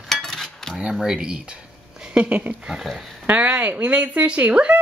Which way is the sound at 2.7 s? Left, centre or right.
Centre.